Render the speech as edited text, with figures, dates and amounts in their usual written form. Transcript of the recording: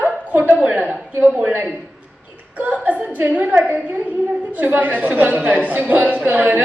खोटं बोलणारा किंवा बोलणारी इतकं असं जेन्युइन वाटेल की अरे, ही व्यक्ती शुभंकर, शुभंकर, शुभंकर.